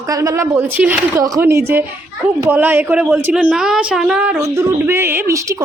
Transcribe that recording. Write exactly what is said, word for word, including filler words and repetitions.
সকালবেলা বলছিলাম তখনই যে খুব গলা এ করে বলছিল না সানা রোদ্দুর উঠবে, এ বৃষ্টি।